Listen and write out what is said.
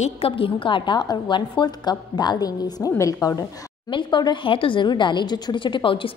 1 cup गेहूं का आटा और 1/4 कप डाल देंगे इसमें milk powder. Milk powder है तो ज़रूर डालें, जो छोटे छोटे पाउचेस।